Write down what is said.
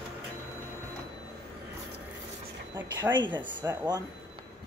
Okay, that's that one.